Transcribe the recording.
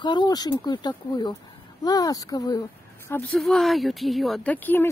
Хорошенькую такую, ласковую. Обзывают ее такими.